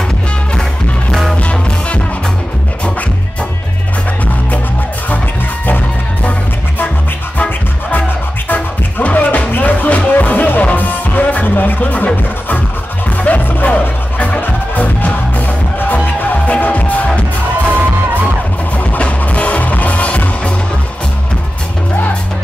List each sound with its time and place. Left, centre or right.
1.3 s music: left
7.3 s music: left
13.3 s music: left
18.8 s music: left